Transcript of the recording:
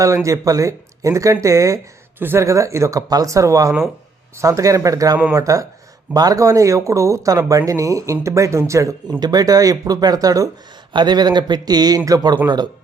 అని చెప్పాలి. ఎందుకంటే చూశారు కదా, ఇది ఒక పల్సర్ వాహనం, సంతగానిపేట గ్రామం అట. భార్గవ్ అనే యువకుడు తన బండిని ఇంటి బయట ఉంచాడు. ఇంటి బయట ఎప్పుడు పెడతాడు, అదేవిధంగా పెట్టి ఇంట్లో పడుకున్నాడు.